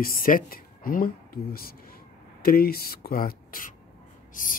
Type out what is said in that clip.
7. 1, 2, 3, 4,